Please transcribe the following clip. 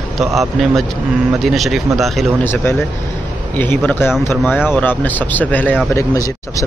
तो आपने मदीना शरीफ में दाखिल होने से पहले यहीं पर क़याम फरमाया और आपने सबसे पहले यहाँ पर एक मस्जिद सबसे।